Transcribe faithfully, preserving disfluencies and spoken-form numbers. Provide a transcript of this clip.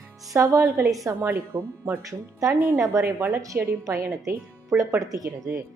சவால்களை சமாளிக்கும் மற்றும் தனி நபரை வளர்ச்சியடையும் பயணத்தை புலப்படுத்துகிறது.